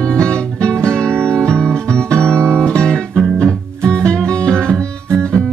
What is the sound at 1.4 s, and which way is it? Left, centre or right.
Music, right.